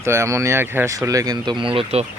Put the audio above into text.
তো ammonia gas হলে কিন্তু মূলত